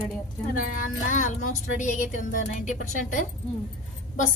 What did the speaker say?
Ready ಆತ್ರಿ? ಅನ್ನ almost ready ಆಗೈತಿ, ಒಂದು 90%. ಬಸ್.